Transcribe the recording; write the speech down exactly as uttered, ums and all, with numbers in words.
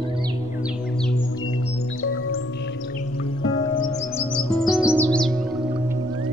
(no speech)